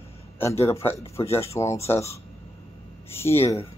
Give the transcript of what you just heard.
And did a progesterone test here.